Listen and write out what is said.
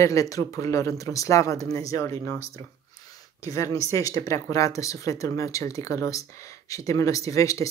Trupurilor într-un slava Dumnezeului nostru. Chivernisește, prea curată, sufletul meu cel ticălos și te milostivește.